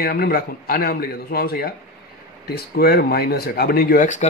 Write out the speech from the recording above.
આમને રાખવું, આને આમ લઈ જાવ તો શું આવશે? યા T square minus 8. આ બની ગયો એક્સ.